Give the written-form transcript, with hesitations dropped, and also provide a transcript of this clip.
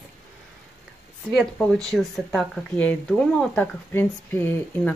Цвет получился так, как я и думала, так как, в принципе, и на